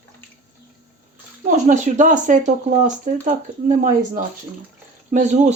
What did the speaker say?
Можна сюди сито класти, так не має значення. Ми.